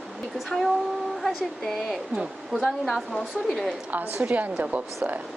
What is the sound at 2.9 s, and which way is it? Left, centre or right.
Speech, centre.